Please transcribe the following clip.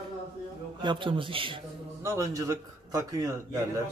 Yaptığımız iş. Nalıncılık, takınya derler.